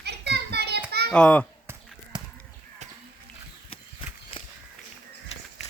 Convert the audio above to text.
ആ.